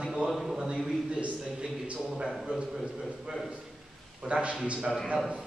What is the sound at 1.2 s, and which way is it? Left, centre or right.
Speech, right.